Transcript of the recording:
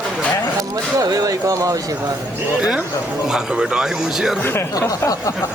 મતલબ હવે ભાઈ કામ આવશે. એમ મારો બેટો આ હોશિયાર છે.